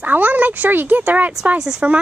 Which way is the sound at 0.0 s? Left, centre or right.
Right.